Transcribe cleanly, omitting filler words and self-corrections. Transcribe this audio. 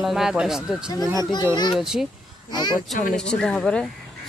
ପରିସ୍ଥିତି ଅଛି, ନିହାତି ଜରୁରୀ ଅଛି। ଆଉ ଗଛ ନିଶ୍ଚିତ ଭାବରେ।